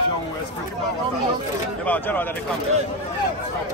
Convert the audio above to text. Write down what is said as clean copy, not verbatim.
Eba, general, they come.